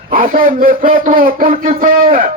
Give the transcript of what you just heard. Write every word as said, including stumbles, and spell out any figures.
असं नेतृत्व आपुलकीचं.